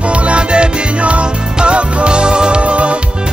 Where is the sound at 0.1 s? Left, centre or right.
Right.